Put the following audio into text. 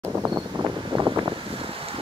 (no speech)